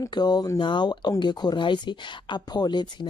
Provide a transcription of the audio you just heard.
Girl now ongekho right aphole thina.